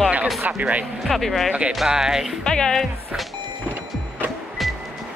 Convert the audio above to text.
No, copyright. Copyright. Okay, bye. Bye, guys.